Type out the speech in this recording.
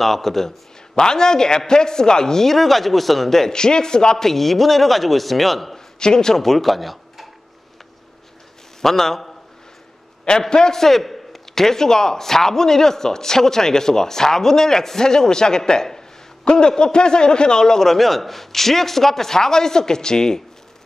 나왔거든. 만약에 fx가 2를 가지고 있었는데 gx가 앞에 2분의 1을 가지고 있으면 지금처럼 보일 거 아니야. 맞나요? fx의 계수가 4분의 1이었어. 최고차항의 계수가 4분의 1 x세제곱으로 시작했대. 근데 곱해서 이렇게 나오려고 그러면 gx가 앞에 4가 있었겠지.